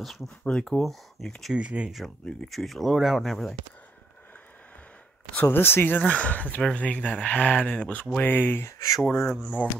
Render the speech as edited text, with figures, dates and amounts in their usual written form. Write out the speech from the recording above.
It's really cool. You can choose your loadout and everything. So this season, that's everything that I had, and it was way shorter and more.